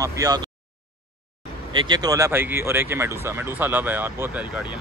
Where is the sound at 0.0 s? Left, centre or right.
Centre.